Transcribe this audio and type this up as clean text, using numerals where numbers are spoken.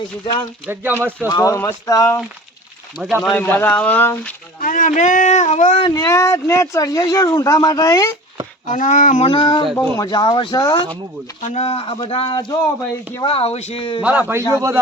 Season. જગ્યા મસ્ત છે. માહોલ મસ્ત. મજા પડી જાય. મજા આવે. અને અમે હવે નેટ નેટ ચડીએ છીએ સુંઢા માટે અને મને બહુ મજા આવે છે. આમું બોલો. અને આ બધા જો ભાઈ કેવા આવે છે. મારા ભાઈઓ બધા.